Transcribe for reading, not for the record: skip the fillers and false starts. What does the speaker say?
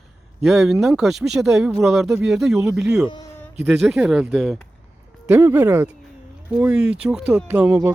Ya evinden kaçmış ya da evi buralarda bir yerde, yolu biliyor. Gidecek herhalde. Değil mi Berat? Oy, çok tatlı ama bak.